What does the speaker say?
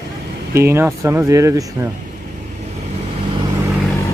İğne atsanız yere düşmüyor.